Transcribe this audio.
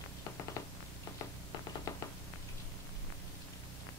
(no speech)